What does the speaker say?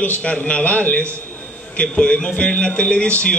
Los carnavales que podemos ver en la televisión.